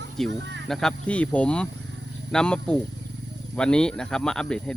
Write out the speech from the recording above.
จิ๋วนะครับที่ผม นำมาปลูก วันนี้นะครับมาอัปเดตให้